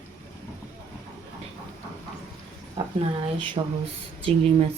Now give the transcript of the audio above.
আপনারা এই সহজ চিংড়ি মাছ।